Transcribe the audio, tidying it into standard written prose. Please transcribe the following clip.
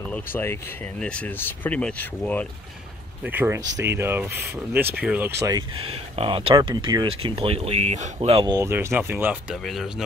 It looks like, and this is pretty much what the current state of this pier looks like. Tarpum Pier is completely level. There's nothing left of it. There's no